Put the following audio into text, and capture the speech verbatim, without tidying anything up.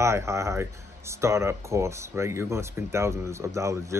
High, high, high startup costs, right? You're gonna spend thousands of dollars just